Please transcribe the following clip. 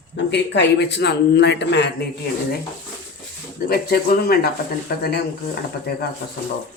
നമുക്ക് ഈ കൈ വെച്ച് നന്നായിട്ട് മാരിനേറ്റ് ചെയ്യണത്. ഇത് വെച്ചേക്കൊന്നും വേണ്ട, അപ്പം തന്നെ ഇപ്പം തന്നെ നമുക്ക് അടുപ്പത്തേക്ക് ആക്കാം സംഭവം.